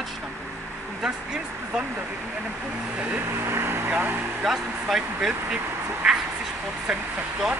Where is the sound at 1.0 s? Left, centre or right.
Centre.